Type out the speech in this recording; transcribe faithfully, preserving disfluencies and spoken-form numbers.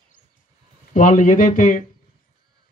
వాళ్ళు ఏదైతే.